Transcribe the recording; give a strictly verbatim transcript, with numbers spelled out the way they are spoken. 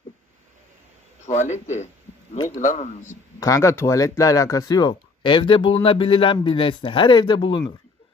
Tuvalet de. Neydi lan onun ismi? Kanka, tuvaletle alakası yok. Evde bulunabilen bir nesne. Her evde bulunur.